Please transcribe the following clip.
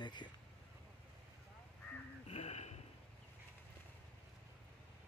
देखिए।